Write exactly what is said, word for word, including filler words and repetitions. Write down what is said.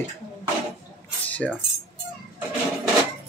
अच्छा।